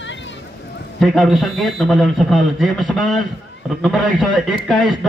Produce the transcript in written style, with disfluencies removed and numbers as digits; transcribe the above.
चेकआउटको सङ्केत, नम्बर ल्याउन सफल जेएम समाज। नम्बर रहेको छ 21।